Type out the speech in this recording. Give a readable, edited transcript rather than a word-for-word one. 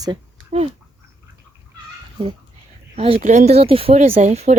হাঁসগুলো এনতে যদি পড়ে যায়, পড়ে।